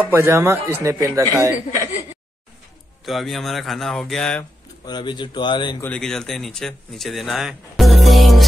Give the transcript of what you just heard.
पजामा इसने पहन रखा है। तो अभी हमारा खाना हो गया है और अभी जो टॉयल है इनको लेके चलते हैं नीचे, नीचे देना है।